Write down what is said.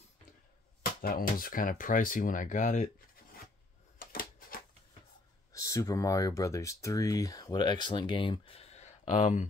That one was kind of pricey when I got it. Super Mario Brothers 3. What an excellent game.